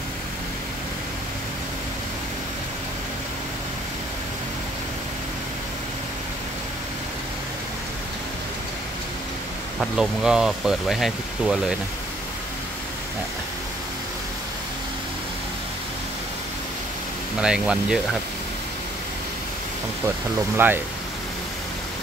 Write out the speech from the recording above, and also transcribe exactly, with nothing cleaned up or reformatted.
พัดลมก็เปิดไว้ให้ทุกตัวเลยนะ แมลงวันเยอะครับ ต้องเปิดพัดลมไล่